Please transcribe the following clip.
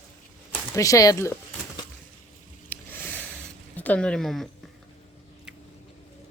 Prisha ಎದ್ಲು. Tandoori ಮೊಮ್ಮು.